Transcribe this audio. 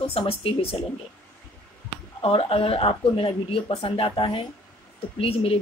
समझते हुए चलेंगे। और अगर आपको मेरा वीडियो पसंद आता है तो प्लीज़ मेरे।